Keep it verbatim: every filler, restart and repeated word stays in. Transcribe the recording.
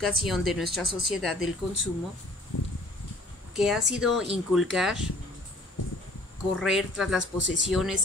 De nuestra sociedad del consumo, que ha sido inculcar correr tras las posesiones.